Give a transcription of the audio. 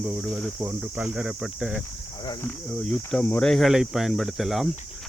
விடுவது போன்று பல்தரப்பட்ட யுத்த முறைகளை பயன்படுத்தலாம்.